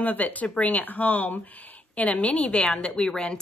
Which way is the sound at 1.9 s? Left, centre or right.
Left.